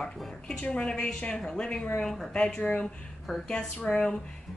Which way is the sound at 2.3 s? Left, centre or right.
Left.